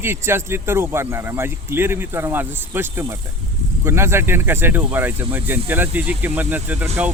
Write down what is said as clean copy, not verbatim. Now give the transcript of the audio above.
इच्छा असली तर उभारणार आहे. माझी क्लिअर, मी तर माझं स्पष्ट मत आहे. कुणासाठी आणि कशासाठी उभारायचं? मग जनतेला त्याची किंमत नसते तर का?